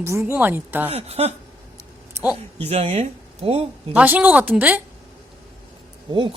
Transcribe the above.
물고만 있다. 어? 이상해? 어? 마신 것 같은데? 오.